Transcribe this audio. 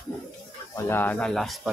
Wala na, last pa.